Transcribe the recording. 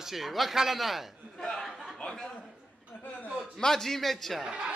わからない。真面目ちゃ。